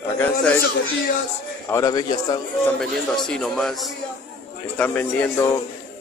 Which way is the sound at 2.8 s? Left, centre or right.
Centre.